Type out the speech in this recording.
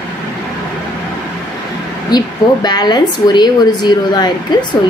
இப்போது பேலன்ஸ் ஒரே ஒரு 0 தான் இருக்குது. ஸோ